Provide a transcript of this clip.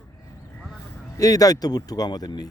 এই দায়িত্ববোধটুকু আমাদের নেই।